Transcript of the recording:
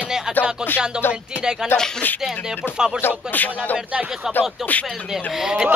Acá contando mentiras y ganar pretende. Por favor, yo cuento la verdad y eso a vos te ofende.